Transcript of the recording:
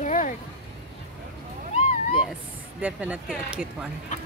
Yes, definitely a cute one.